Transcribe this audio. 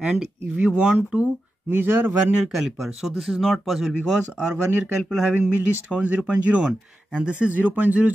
And if you want to measure vernier caliper, so this is not possible because our vernier caliper having least count 0.01 and this is 0.00.